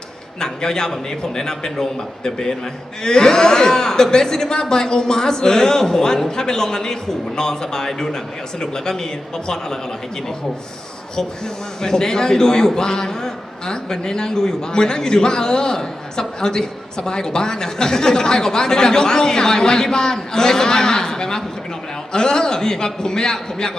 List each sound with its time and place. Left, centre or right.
0.3 s a man's voice: left
11.8 s a man's voice: centre